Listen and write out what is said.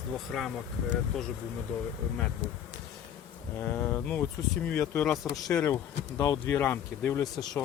Двох рамок теж був медовий мед був. Ну, цю сім'ю я той раз розширив, дав дві рамки. Дивлюся, що